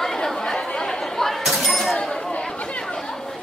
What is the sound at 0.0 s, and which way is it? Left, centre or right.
Chatter, centre.